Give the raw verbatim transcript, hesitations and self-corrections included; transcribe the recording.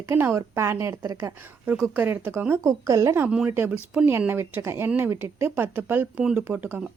நான் ஒரு பேன் எடுத்திருக்கேன். ஒரு குக்கர் எடுத்துக்கோங்க. குக்கரில் நான் மூணு டேபிள் ஸ்பூன் எண்ணெய் விட்டுருக்கேன். எண்ணெய் விட்டுட்டு பத்து பல் பூண்டு போட்டுக்கோங்க.